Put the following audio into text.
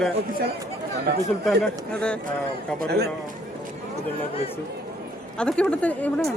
ടിപ്പു സുൽത്താന്റെ ഖബർ അതുള്ള പ്ലേസ്. അതൊക്കെ ഇവിടുത്തെ.